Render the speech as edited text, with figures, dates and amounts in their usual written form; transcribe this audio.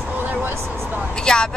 Well, there was some spelling. Yeah, but.